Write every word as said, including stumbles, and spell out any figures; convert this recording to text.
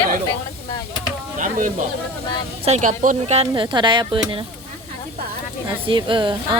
แบงค์มันสิมาอยู่ สามหมื่นบอก ใส่กับปนกันเถอะเท่าใดอะปืนนี่นะ ห้าสิบบาท ห้าสิบเออเอา